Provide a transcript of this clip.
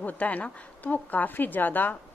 होता है ना, तो वो काफ़ी ज़्यादा।